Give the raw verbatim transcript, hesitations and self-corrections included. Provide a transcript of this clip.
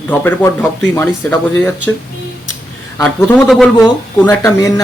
ঢপের পর ঢপ তুই মারিস, সেটা বোঝা যাচ্ছে। আর প্রথমত বলবো, কোনো একটা মেয়ের নামে।